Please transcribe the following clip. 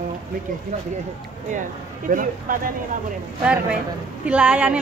Miki, kira dikek. Iya. Iki dipateni lampune, Mas. Bar kowe dilayani.